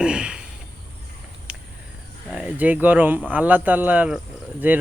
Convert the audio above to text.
যে গরম, আল্লাহ তাআলার যে।